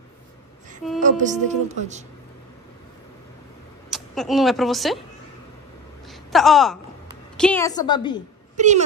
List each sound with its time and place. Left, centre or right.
1.0 s a woman's voice: right
3.9 s a woman's voice: centre
6.0 s a sound: centre
7.3 s a woman's voice: centre
8.5 s a woman's voice: right